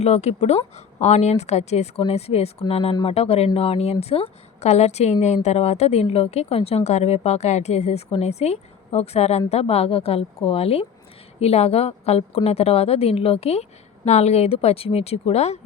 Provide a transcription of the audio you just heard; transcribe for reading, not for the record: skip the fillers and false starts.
దీంట్లోకి ఇప్పుడు onions cut చేసుకునేసి వేసుకున్నాను అనమాట. ఒక 2 onions colour change అయిన తర్వాత దీంట్లోకి కొంచెం కరివేపాకు యాడ్ చేసేసుకునేసి ఒకసారి అంతా బాగా కలుపుకోవాలి. ఇలాగా కలుపుకున్న తర్వాత దీంట్లోకి 4-5 పచ్చిమిర్చి కూడా.